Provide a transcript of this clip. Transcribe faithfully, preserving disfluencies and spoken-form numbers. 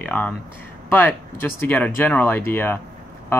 Um, but just to get a general idea,